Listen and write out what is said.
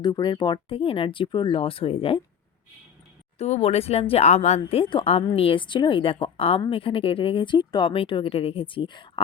দুপুরের পর থেকে এনার্জি পুরো লস হয়ে যায়। তো বলেছিলাম যে আম আনতে, তো আম নিয়ে এসেছিলো। এই দেখো আম এখানে কেটে রেখেছি, টমেটো কেটে রেখেছি।